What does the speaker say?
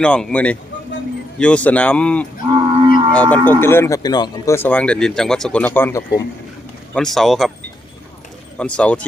น้องมื้อนี้ อยู่สนาม บ้านโคกเจริญครับพี่น้องอำเภอสว่างแดนดินจังหวัดสกลนครครับผม วันเสาร์ครับ วันเสาร์ที่